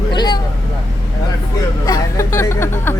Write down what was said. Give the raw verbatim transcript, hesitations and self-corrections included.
খুলে।